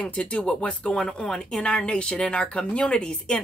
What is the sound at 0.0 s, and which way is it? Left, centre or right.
Speech, left.